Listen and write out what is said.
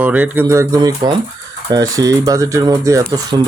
Rate কিন্তু একদমই কম। সেই বাজেটের মধ্যে এত সুন্দর।